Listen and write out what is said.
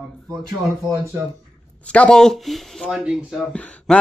I'm trying to find some. Scalpel! Finding some.